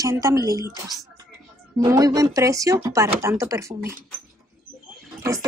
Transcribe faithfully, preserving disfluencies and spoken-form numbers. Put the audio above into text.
ochenta mililitros. Muy buen precio para tanto perfume. Este